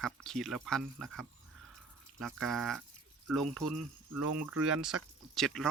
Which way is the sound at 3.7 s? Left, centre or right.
Right.